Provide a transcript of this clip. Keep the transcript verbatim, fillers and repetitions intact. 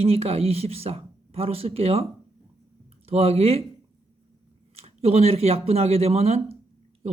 이니까 이십사. 바로 쓸게요. 더하기 요거는 이렇게 약분하게 되면은.